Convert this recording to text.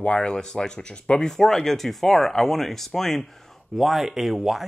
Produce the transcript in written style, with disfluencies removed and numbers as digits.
Wireless light switches. But before I go too far, I want to explain why a